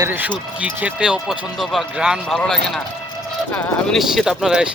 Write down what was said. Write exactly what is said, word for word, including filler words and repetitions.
শুটকি খেতেও পছন্দ বা ঘ্রাণ ভালো লাগে না, আমি নিশ্চিত আপনারা এসে।